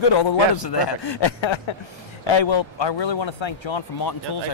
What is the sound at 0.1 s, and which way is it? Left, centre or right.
A man's voice, left.